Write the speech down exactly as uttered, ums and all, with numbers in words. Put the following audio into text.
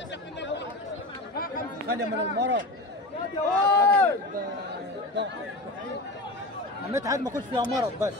خالية من المرض. عملت حاجة ما يكونش فيها مرض بس.